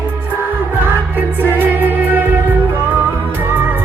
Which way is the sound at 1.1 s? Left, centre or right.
Right.